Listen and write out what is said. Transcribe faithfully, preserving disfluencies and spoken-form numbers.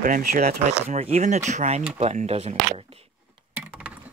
But I'm sure that's why it doesn't work. Even the try me button doesn't work.